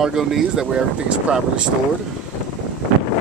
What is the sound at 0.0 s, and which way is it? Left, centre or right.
Speech, centre.